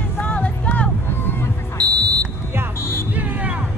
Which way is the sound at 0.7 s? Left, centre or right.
Left.